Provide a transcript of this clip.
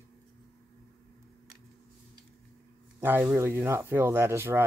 I really do not feel that is right.